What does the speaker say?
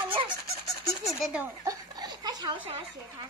你看，彼此的懂，他好想要学他。